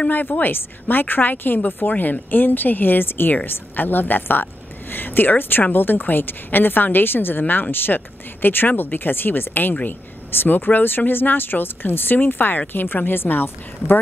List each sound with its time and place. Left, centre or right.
0.1 s a woman's voice: left